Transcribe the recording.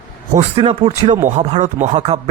হস্তিনাপুর ছিল মহাভারত মহাকাব্যের।